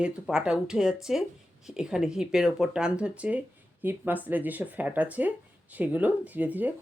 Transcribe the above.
যেহেতু পাটা উঠে যাচ্ছে, এখানে হিপের ওপর টান ধরছে, হিপ মাসলে যেসব ফ্যাট আছে সেগুলো ধীরে ধীরে।